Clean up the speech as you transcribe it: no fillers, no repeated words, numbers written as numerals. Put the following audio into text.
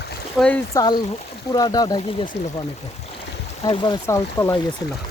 ওই চাল পুরাটা ঢেকে গেছিল পানিতে, একবারে চাল তলায় গেছিল।